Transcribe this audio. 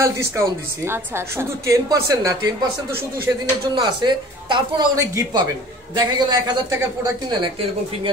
Discount দিছি। আচ্ছা। শুধু 10% না, 10% তো শুধু সেদিনের জন্য আছে, তারপর অনেক গিফট পাবেন। দেখা গেল 1000 টাকার প্রোডাক্ট কিনলেন, একটা এরকম ফিঙ্গার।